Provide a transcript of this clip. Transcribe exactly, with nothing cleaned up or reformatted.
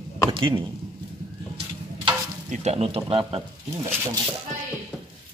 Begini, tidak nutup rapat, ini tidak bisa buka.